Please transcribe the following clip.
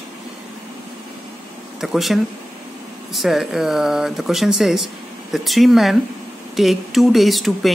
The question says the three men take 2 days to paint.